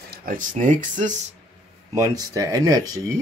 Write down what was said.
Als nächstes Monster Energy.